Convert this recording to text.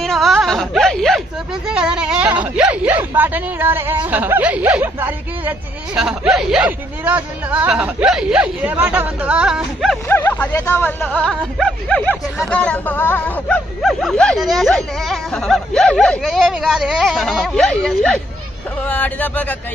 నేను చూపించి కదనే బాట నీడోలే దారికి తెచ్చి ఇన్ని రోజుల్లో ఏ బాట ఉందో అదే తవల్లో చిన్నకాలంలో ఇక ఏమి కాదే. వాడి దెబ్బ.